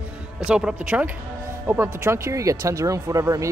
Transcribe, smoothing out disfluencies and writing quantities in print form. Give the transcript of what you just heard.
Let's open up the trunk. Open up the trunk here, you get tons of room for whatever it may